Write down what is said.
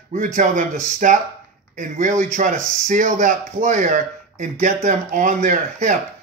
We would tell them to step and really try to seal that player and get them on their hip.